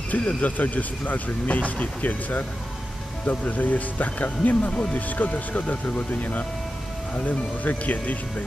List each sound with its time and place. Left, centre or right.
0.1 s speech: left